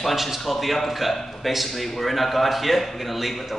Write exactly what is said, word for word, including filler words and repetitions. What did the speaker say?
Punch is called the uppercut. But basically, we're in our guard here. We're gonna lead with the